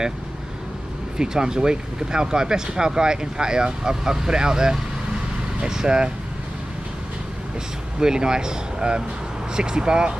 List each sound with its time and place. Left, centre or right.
1.1 s speech: centre
8.0 s speech: centre